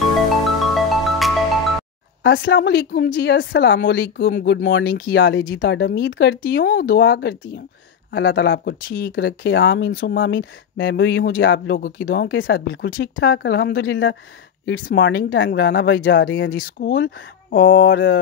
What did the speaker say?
अस्सलाम वालेकुम जी, अस्सलाम वालेकुम, गुड मॉर्निंग। की हाल है जी तुहाडा? उम्मीद करती हूँ, दुआ करती हूँ अल्लाह ताला आपको ठीक रखे, आमीन सुम्मा आमीन। मैं भी हूँ जी आप लोगों की दुआओं के साथ बिल्कुल ठीक ठाक अल्हम्दुलिल्लाह। It's morning time, Rana भाई जा रहे हैं जी स्कूल और।